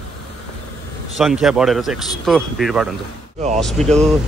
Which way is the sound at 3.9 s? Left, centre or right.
Centre.